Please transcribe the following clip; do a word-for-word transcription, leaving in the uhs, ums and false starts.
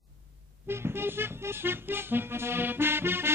(no speech)